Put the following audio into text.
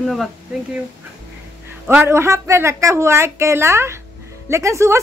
धन्यवाद, thank you. और वहाँ पे रखा हुआ है केला, लेकिन सुबह।